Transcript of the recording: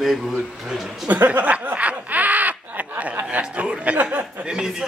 Neighborhood pigeons. Next door to me. They need to.